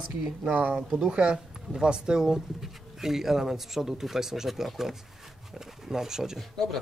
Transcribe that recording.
Na poduchę, dwa z tyłu i element z przodu. Tutaj są rzepy akurat na przodzie. Dobra.